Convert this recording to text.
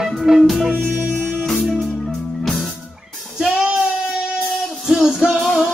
Yeah, the thrill is gone.